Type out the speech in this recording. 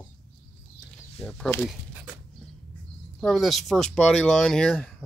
Yeah, probably this first body line here.